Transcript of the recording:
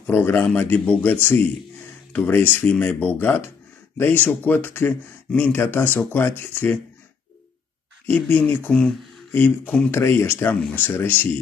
Programa de bogăție. Tu vrei să fii mai bogat, dar ei socot că mintea ta socoate că e bine cum trăiești, am în sărăcie.